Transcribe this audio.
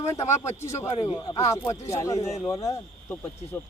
તમારે 2500 કર્યો, હા, 3500 કર્યો. 40,000 લો ને તો 2500.